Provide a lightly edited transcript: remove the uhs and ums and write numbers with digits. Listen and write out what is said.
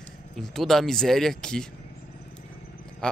Em toda a miséria que a